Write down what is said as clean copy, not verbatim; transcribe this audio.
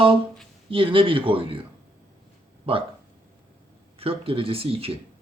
Al, yerine 1 koy diyor. Bak. Kök derecesi 2.